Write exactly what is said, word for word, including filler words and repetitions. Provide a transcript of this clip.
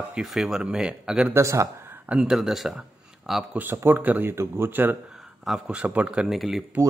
आपकी फेवर में है। अगर दशा अंतरदशा आपको सपोर्ट कर रही है तो गोचर आपको सपोर्ट करने के लिए पूरा।